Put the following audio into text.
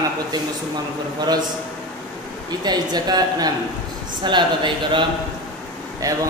প্রত্যেক মুসলমানের উপর ফরজ। ইতাই যাকাত, সালাত আদায় করা এবং।